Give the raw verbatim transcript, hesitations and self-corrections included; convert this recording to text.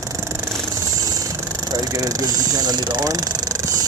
Try to get it as good as you can under the arm.